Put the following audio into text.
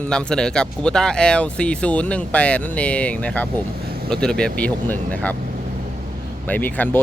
นำเสนอกับคูโบต้า L4018 นั่นเองนะครับผมรถจดทะเบียนปี 61 นะครับ ไม่มีคันบน